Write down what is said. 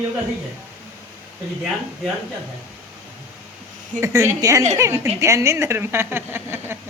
યોગા થઈ જાય, પછી ધ્યાન ક્યાં થાય? ધ્યાન ધ્યાન નીંદરમાં.